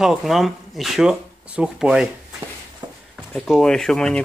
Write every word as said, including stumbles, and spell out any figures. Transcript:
К нам еще сухпай. Такого еще мы не